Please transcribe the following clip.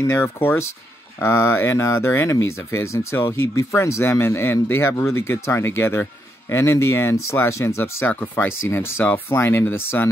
There, of course, and they're enemies of his until he befriends them, and they have a really good time together. And in the end, Slash ends up sacrificing himself, flying into the sun.